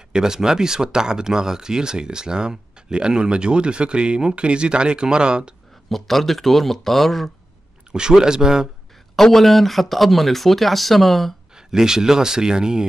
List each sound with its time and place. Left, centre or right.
0.1 s speech: centre
5.9 s speech: centre
7.9 s speech: centre
9.1 s speech: centre
11.5 s speech: centre